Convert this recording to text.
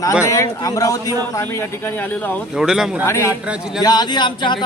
नांदेड, अमरावतीवरून आम्ही या ठिकाणी आलेलो आहोत. एवढे लांब? आणि याआधी आमच्या हातात.